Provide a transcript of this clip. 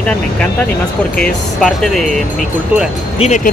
Me encantan y más porque es parte de mi cultura. Dime qué.